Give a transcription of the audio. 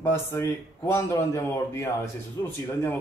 Basta che quando lo andiamo a ordinare, stesso sul sito, andiamo.